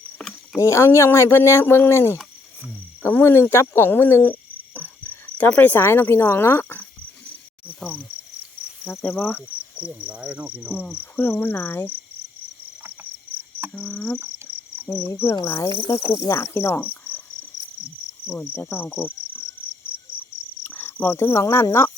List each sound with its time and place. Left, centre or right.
0.5 s speech: left
7.8 s insect: centre
9.2 s cricket: left
10.1 s speech: centre
10.8 s cricket: centre
13.3 s cricket: right
13.7 s speech: centre
15.0 s speech: left
15.9 s cricket: left
18.3 s cricket: left
20.7 s speech: left